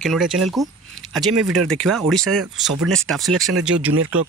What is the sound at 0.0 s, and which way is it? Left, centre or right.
Speech, centre.